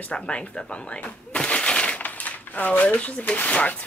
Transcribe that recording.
Stop buying stuff online. Oh, it was just a big box.